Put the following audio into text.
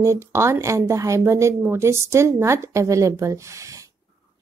It on and the hibernate mode is still not available.